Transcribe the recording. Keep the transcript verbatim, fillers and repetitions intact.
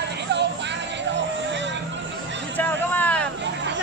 Xin chào các bạn.